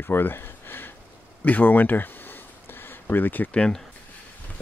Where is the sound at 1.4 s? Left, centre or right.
Left.